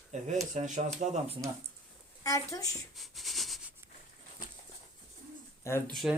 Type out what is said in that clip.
Efe, sen şanslı adamsın ha. Ertuş. Ertuş'a.